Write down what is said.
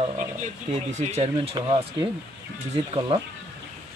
টিএডিসি chairman সহ আজকে visit করলাম।